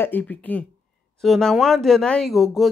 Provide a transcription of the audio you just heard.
E pikin. So na one day na im go go.